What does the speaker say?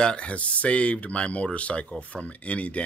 That has saved my motorcycle from any damage.